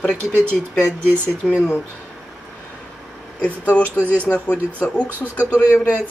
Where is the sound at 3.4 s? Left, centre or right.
Centre.